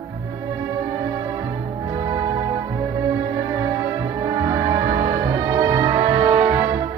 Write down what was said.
(no speech)